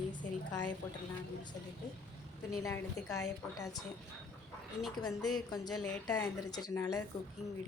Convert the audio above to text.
சரி காய போட்டுடலாம் அப்படின்னு சொல்லிட்டு துணியெலாம் எடுத்து காய போட்டாச்சு. இன்றைக்கி வந்து கொஞ்சம் லேட்டாக எழுந்திரிச்சிட்டனால குக்கிங் வீடியோ.